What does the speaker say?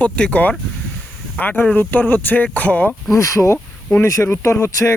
আপত্তিকর। 18-র উত্তর হচ্ছে খ রুশো। 19-এর উত্তর হচ্ছে।